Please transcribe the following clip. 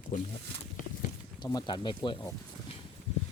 ผลครับ ต้องมาตัดใบกล้วยออก